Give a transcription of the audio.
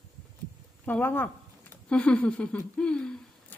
Ngon quá ngon.